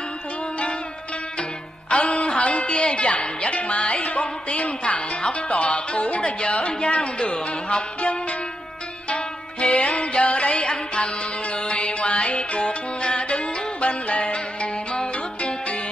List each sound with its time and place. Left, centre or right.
1.9 s music: left
3.1 s speech: left
6.9 s music: left